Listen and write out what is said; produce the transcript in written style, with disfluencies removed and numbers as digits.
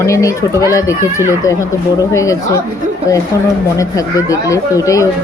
মনে নেই, ছোটোবেলায় দেখেছিল, তো এখন তো বড় হয়ে গেছে, তো এখন ওর মনে থাকবে দেখলে, তো এটাই ওর।